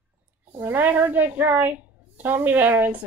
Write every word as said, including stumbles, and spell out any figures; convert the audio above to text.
When I heard that guy tell me that.